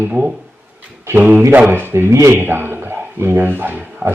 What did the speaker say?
전부 경위라고 했을 때 위에 해당하는 거야. 인연 반연.